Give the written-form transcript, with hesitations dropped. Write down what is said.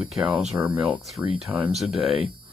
The cows are milked 3 times a day.